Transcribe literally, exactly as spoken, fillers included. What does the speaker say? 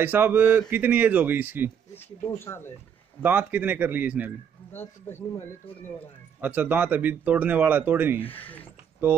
भाई साहब कितनी एज हो गई इसकी? इसकी दो साल है। दांत कितने कर लिए इसने अभी? दांत बस नहीं माले तोड़ने वाला है। अच्छा, दांत अभी तोड़ने वाला है, तोड़े नहीं है। तो।